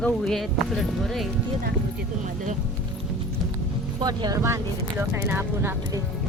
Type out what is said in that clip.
गहू आहे तिकडं, ढोरं आहे, ते दाखवते तुम्हाला. कोठ्यावर बांधले लोकांना आपण आपले.